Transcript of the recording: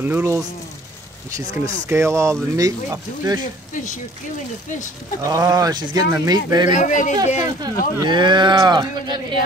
Noodles, and she's gonna scale all the meat off the fish. Fish, you're killing the fish. Oh, she's getting the meat, baby. Already there. Yeah.